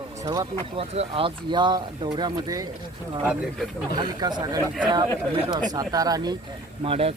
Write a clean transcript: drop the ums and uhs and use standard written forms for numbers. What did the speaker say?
सर्वात महत्त्वाचं, आज या दौऱ्यामध्ये महाविकास आघाडीच्या उमेदवार सातारा आणि माढ्या.